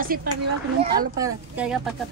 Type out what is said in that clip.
Así para arriba con un palo para que caiga para acá.